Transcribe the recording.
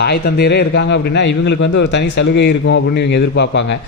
தாய் தந்தையரே இருக்காங்க அப்படின்னா இவங்களுக்கு வந்து ஒரு தனி சலுகை இருக்கும் அப்படின்னு இவங்க எதிர்பார்ப்பாங்க.